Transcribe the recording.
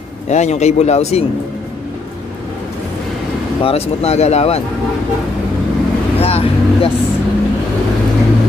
Ayan, yung cable housing. Para smooth na galawan. Ah, gas.